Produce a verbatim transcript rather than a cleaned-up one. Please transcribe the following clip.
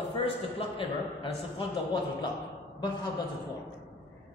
The first clock ever, and it's called the water clock. But how does it work?